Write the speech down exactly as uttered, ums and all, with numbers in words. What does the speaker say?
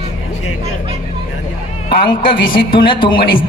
අංක විසිතුන තුන්වැනි.